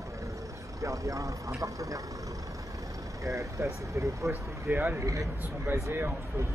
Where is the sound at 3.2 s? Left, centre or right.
Right.